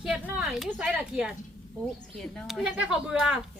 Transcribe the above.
เขียดหน่อยอยู่ไสล่ะเขียด อุ๊เขียนน้อย คือเห็นแต่เขาเบื่อ